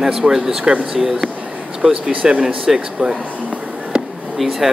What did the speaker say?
That's where the discrepancy is. It's supposed to be 7 and 6, but these have